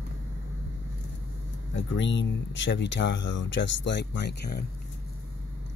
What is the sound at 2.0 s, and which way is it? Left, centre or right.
Speech, left.